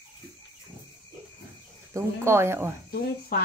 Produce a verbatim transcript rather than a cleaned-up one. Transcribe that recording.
Tung coi ạ. Tung phá.